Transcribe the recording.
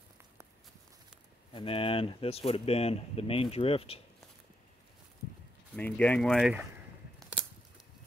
And then this would have been the main drift, main gangway.